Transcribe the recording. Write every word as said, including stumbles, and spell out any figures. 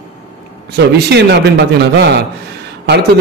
So விஷயம் என்ன அப்படின்னு பார்த்தீங்கன்னாக்கா, அடுத்தது.